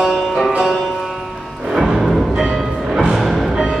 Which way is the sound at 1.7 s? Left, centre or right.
Centre.